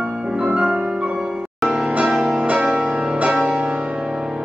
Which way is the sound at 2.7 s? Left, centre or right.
Right.